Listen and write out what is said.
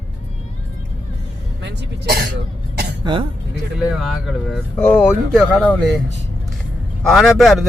ஆ? இதுக்குள்ளே வாங்கல. ஓ, இங்கே கடவுளே. ஆனால் பேர்.